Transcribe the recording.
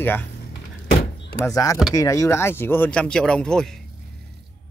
Cả. Mà giá cực kỳ là ưu đãi, chỉ có hơn 100 triệu đồng thôi.